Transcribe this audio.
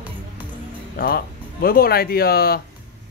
Đó, với bộ này thì.